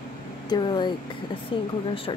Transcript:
They were like, I think we're gonna start.